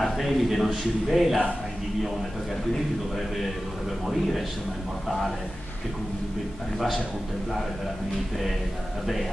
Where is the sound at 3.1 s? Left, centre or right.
Centre.